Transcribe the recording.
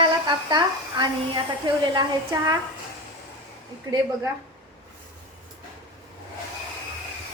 आलात आता आणि आता ठेवलेला आहे चहा. इकडे बघा.